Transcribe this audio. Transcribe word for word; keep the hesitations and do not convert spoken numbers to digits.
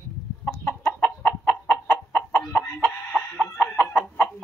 (no speech)